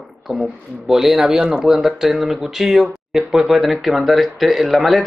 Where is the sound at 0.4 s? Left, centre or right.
Centre.